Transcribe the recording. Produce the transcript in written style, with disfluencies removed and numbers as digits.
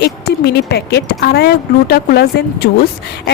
একটি mini packet Araya gluta collagen juice.